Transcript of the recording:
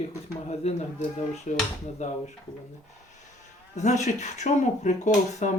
Якихось магазинах, де залишилось на залишку вони. Значить, в чому прикол саме?